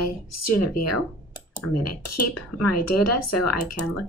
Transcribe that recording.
StudentVUE. I'm going to keep my data so I can look